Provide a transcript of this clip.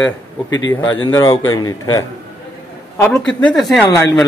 OPD है, राजेंद्र बाबू का unit है। आप लोग कितने देर से यहाँ लाइन में?